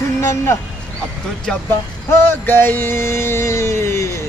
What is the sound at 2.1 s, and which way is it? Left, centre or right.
Speech, left.